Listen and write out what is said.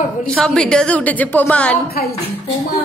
সব ভিডিওতে উঠেছে প্রমাণ। খাইছি প্রমাণ।